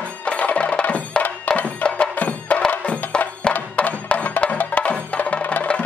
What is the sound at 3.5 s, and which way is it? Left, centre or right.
Music, left.